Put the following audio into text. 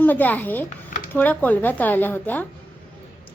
मध्ये आहे थोड्या कोलब्या तळल्या होत्या.